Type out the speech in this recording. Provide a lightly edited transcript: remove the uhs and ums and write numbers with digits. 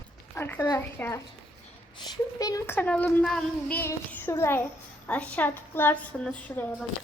Arkadaşlar, şu benim kanalımdan bir şuraya aşağı tıklarsanız şuraya bakın.